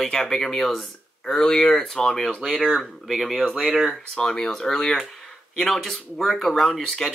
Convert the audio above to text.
You can have bigger meals earlier and smaller meals later, bigger meals later, smaller meals earlier. You know, just work around your schedule.